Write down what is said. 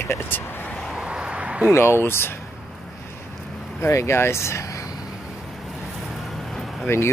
Who knows? Alright, guys. I've been